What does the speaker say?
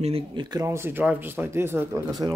It could honestly drive just like this. Like I said,